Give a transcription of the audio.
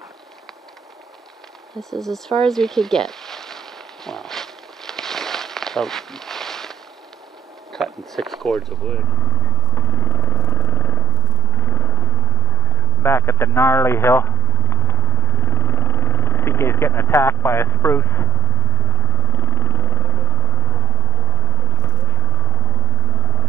This is as far as we could get. Wow. About cutting 6 cords of wood. Back at the gnarly hill. CK's getting attacked by a spruce.